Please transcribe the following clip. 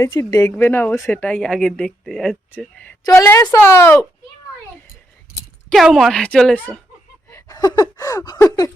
দেখবে না ও, সেটাই আগে দেখতে যাচ্ছে। চলে এসো, কেউ মারা, চলে এসো।